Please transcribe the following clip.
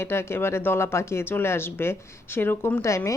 এটা একেবারে দলা পাকিয়ে চলে আসবে, সেরকম টাইমে।